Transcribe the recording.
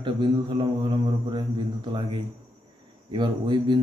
একটা বিন্দু ধরলাম অভিলম্বের উপরে, বিন্দু তো লাগেই। এবার ওই বিন্দু।